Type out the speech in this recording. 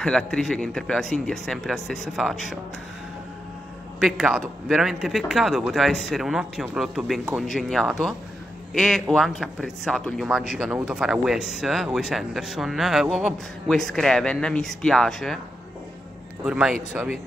L'attrice che interpreta Cindy ha sempre la stessa faccia. Peccato, veramente peccato, poteva essere un ottimo prodotto ben congegnato. E ho anche apprezzato gli omaggi che hanno voluto fare a Wes Anderson, Wes Craven, mi spiace. Ormai.